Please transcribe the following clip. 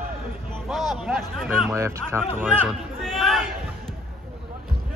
For MYF to capitalise on.